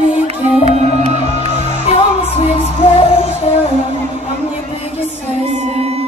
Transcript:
You're my sweetest pleasure. I'm your biggest fan.